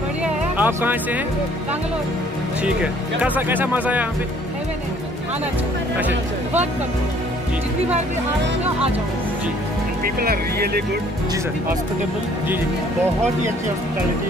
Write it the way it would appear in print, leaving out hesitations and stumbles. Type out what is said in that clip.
बढ़िया है। आप कहाँ से हैं? बैंगलोर। ठीक है, कैसा कैसा मज़ा आया यहाँ पे? आना चाहिए। अच्छा। बहुत कम। जितनी बार भी आ जाओ। जी। People are really good. Ji sir. Hospitable. जी जी। बहुत ही अच्छी हॉस्पिटैलिटी।